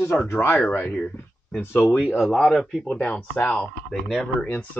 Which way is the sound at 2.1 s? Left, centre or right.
Centre.